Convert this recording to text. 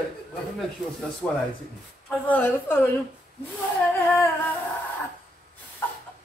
You have to make sure you swallow it. I swallow you.